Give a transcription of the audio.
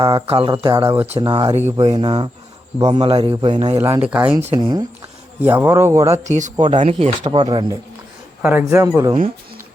Colour తేడా వచ్చినా, అరిగిపోయినా, బొమ్మలు అరిగిపోయినా ఇలాంటి కాయిన్స్ని ఎవరు కూడా తీసుకోవడానికి ఇష్టపడరండి. For example,